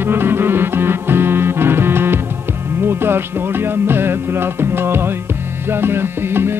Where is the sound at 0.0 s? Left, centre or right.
Right.